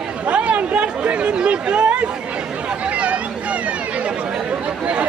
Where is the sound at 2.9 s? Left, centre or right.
Right.